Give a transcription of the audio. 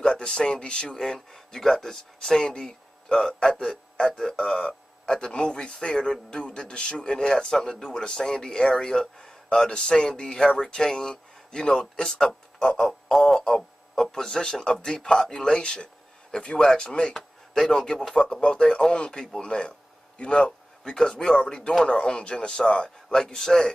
Got the Sandy shooting. You got this Sandy at the movie theater dude did the shooting. It had something to do with a sandy area, the Sandy hurricane. You know, it's a position of depopulation. If you ask me, they don't give a fuck about their own people now. You know, because we already doing our own genocide. Like you said.